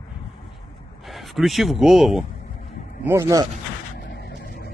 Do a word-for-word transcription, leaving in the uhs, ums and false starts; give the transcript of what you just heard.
Включив голову, можно.